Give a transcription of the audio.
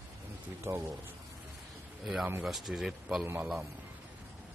টগর। এই আম গাছটি রেড পালমার আম।